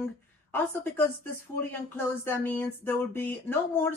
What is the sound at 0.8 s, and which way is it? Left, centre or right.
A woman's voice, centre.